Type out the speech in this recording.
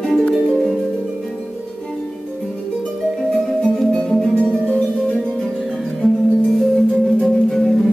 (no speech)